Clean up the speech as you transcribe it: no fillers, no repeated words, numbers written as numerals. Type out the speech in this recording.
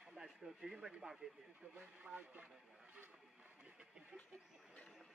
អត់ដែរស្គាល់គេមិនក្បាលគេទៀត ទៅវិញក្បាលគេ។